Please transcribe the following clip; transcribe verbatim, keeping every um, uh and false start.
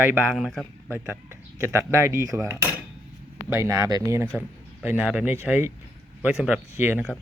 บบางนะครับ ใบตัดจะตัดได้ดีกว่า ใบหนาแบบนี้นะครับ ใบหนาแบบนี้ใช้ ไว้สำหรับเชียร์นะครับ